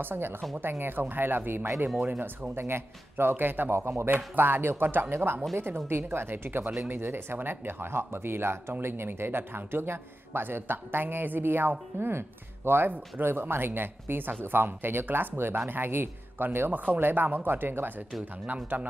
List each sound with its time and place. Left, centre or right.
0.0 s speech: right
2.5 s speech: right
3.7 s speech: right
5.1 s speech: right
18.5 s speech: right